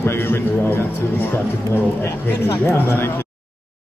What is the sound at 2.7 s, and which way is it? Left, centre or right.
Speech, left.